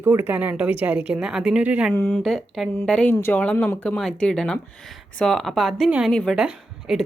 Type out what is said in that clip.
കൊടുക്കാനാണ് കേട്ടോ വിചാരിക്കുന്നത്. അതിനൊരു 2-2.5 ഇഞ്ചോളം നമുക്ക് മാറ്റിയിടണം. സോ അപ്പോൾ അത് ഞാനിവിടെ.